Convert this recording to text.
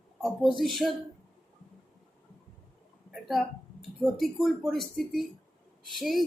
Opposition, একটা প্রতিকূল পরিস্থিতি, সেই।